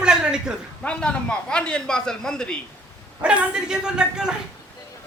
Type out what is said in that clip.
நிற்கிறது? நான் தான் அம்மா பாண்டியன் வாசல் மந்திரி. அட மந்திரிக்கே சொல்லக்கலாம்.